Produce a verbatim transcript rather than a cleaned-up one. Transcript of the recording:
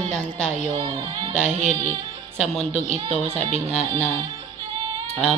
Lang tayo dahil sa mundong ito, sabi nga na uh,